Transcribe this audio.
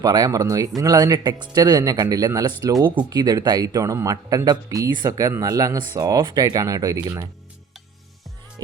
പറയാൻ മറന്നുപോയി, നിങ്ങൾ അതിന്റെ ടെക്സ്ചർ തന്നെ കണ്ടില്ലേ, നല്ല സ്ലോ കുക്ക് ചെയ്തെടുത്ത ഐറ്റമാണ്. മട്ടന്റെ പീസൊക്കെ നല്ല അങ്ങ് സോഫ്റ്റ് ആയിട്ടാണ് കേട്ടോ ഇരിക്കുന്നത്.